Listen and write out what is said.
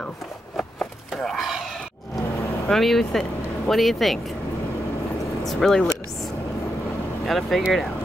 What do you think? What do you think? It's really loose. Got to figure it out.